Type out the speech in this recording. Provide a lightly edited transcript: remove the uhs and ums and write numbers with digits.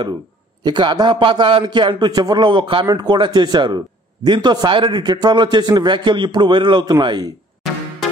ఇక అధఃపాతాళానికి అంటూ చివరిలో ఓ కామెంట్ కూడా చేశారు. దీంతో సాయిరెడ్డి ట్విట్టర్లో చేసిన వ్యాఖ్యలు ఇప్పుడు వైరల్ అవుతున్నాయి.